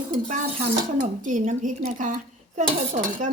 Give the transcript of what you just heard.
คุณป้าทำขนมจีนน้ำพริกนะคะ เครื่องผสมก็